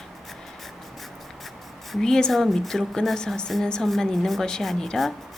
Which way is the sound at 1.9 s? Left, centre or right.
Centre.